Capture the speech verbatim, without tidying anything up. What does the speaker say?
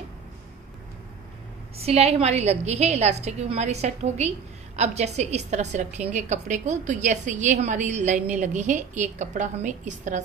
सिलाई हमारी लग गई है, इलास्टिक भी हमारी सेट हो गई। अब जैसे इस तरह से रखेंगे कपड़े को, तो जैसे ये हमारी लाइनें लगी हैं, एक कपड़ा हमें इस तरह।